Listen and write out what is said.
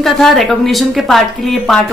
का था, रिकॉग्निशन के पार्ट के लिए पार्ट।